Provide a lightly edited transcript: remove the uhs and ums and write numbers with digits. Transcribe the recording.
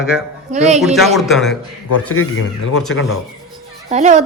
കുടിച്ചാൻ കൊടുത്താണ്. കുറച്ചൊക്കെ ഇരിക്കണം, എന്നാലും കുറച്ചൊക്കെ ഉണ്ടാവും. തല.